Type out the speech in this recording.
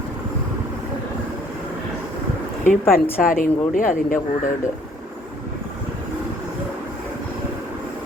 ഈ പഞ്ചസാരയും കൂടി അതിന്റെ കൂടെ ഇടുക.